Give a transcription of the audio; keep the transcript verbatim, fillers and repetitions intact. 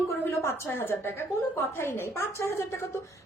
করে হলো পাঁচ ছয় হাজার টাকা, কোনো কথাই নাই। পাঁচ ছয় হাজার টাকা তো।